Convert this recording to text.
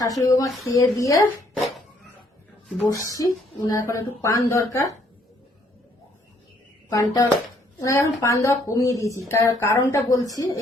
শাশুড়ি বৌমা খেয়ে দিয়ে বসছি, ওনার এখন একটু পান দরকার। পানটা ওনার এখন পান দেওয়া কমিয়ে দিয়েছি, কারণটা বলছি।